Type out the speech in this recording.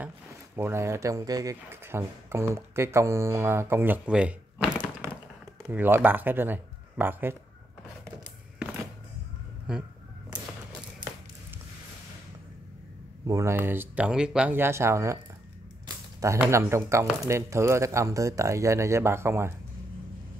Bộ này ở trong cái công Nhật về, lõi bạc hết rồi này, bạc hết. Bộ này chẳng biết bán giá sao nữa, tại nó nằm trong công, nên thử ở chất âm thôi, tại dây này dây bạc không à.